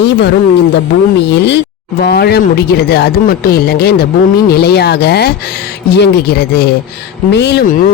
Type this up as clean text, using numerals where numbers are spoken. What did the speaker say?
அனைவரும் இந்த பூமியில் வாழ முடிகிறது. அது மட்டும் இல்லைங்க, இந்த பூமி நிலையாக இயங்குகிறது. மேலும்.